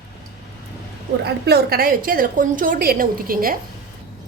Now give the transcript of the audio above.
ஒரு அடுப்பில் ஒரு கடாய் வச்சு அதில் கொஞ்சோண்டு எண்ணெய் ஊற்றிக்கிங்க.